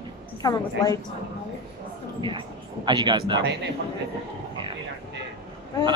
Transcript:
Cameron was late. As you guys know.